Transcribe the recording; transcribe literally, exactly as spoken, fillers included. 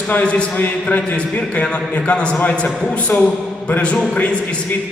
Читаю зі своєї третьої збірки, яка називається «Бусол. Бережу український світ.